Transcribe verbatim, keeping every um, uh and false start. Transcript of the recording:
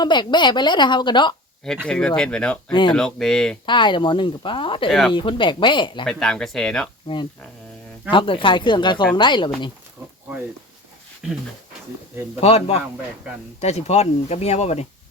แบกแบกไปแล้วถ้าเฮากระเดาะ เฮ็ดเฮ็ดคอนเทนต์ไปเนาะเฮ็ดตลกเด้ ท้ายแต่หมอหนึ่งก็ป้าแต่มีคนแบกแบะแหละ ไปตามกระแสเนาะ แม่น อ่า เฮาก็ขายเครื่องขายของได้แล้วบัดนี้ ค่อยสิเห็น พรบ่ ห้างแบกกัน แต่สิพรกับเมียบ่บัดนี้